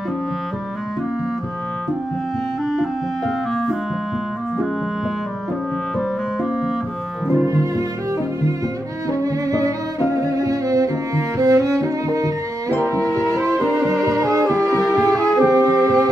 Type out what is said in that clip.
(no speech)